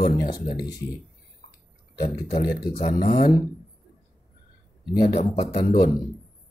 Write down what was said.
Yang sudah diisi. Dan kita lihat ke kanan, ini ada 4 tandon.